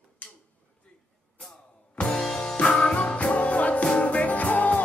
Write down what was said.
あの子はつべこ。